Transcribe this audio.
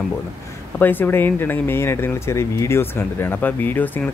പോകുന്നത്. അപ്പോൾ ഗൈസ്, ഇവിടെ കഴിഞ്ഞിട്ടുണ്ടെങ്കിൽ മെയിനായിട്ട് നിങ്ങൾ ചെറിയ വീഡിയോസ് കണ്ടിട്ടാണ്. അപ്പോൾ ആ വീഡിയോസ് നിങ്ങൾ